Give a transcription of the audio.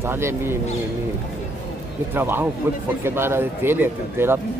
Sale mi trabajo, pues, porque no era de tele, era.